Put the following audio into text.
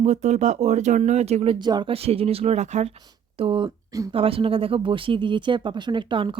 বোতল বা ওর জন্য যেগুলো দরকার সেই জিনিসগুলো রাখার। তো পাপা সোনাকে দেখো বসিয়ে দিয়েছে। পাপা সোনা একটু।